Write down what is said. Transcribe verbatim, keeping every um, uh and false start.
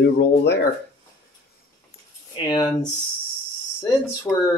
New roll there. And since we're